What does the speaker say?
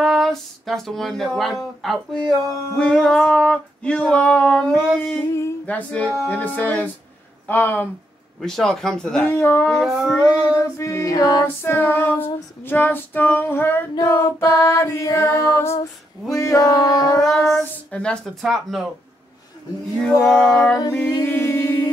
Us. That's the one that we are, you are me. That's it. And it says, we shall come to that. We are free to be ourselves. Just don't hurt nobody else. We are us. And that's the top note. You are me.